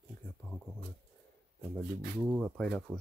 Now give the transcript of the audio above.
Donc il n'y a pas encore pas mal de boulot. Après là, faut que